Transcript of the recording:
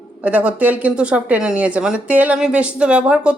ওই দেখো তেল কিন্তু সব টেনে নিয়েছে, মানে তেল আমি বেশি তো ব্যবহার করতে।